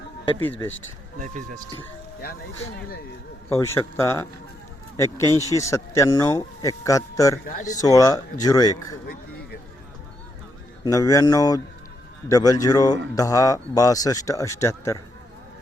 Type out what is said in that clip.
Life is best. Life is best. पाहू शकता, 8197711601, 9900106278.